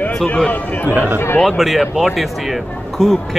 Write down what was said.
So good. बहुत बढ़िया है, बहुत टेस्टी है। खूब।